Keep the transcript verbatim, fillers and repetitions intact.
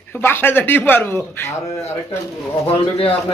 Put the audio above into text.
বাসায় যা ডিম পারবো। আর আরেকটা অফার হলো গিয়ে আপনার।